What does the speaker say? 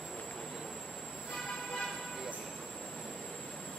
Iya.